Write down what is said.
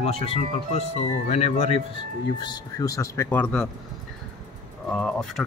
Demonstration purpose. So whenever if you suspect for the obstruction.